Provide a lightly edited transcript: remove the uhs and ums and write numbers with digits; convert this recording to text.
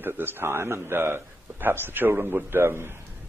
At this time, and perhaps the children would.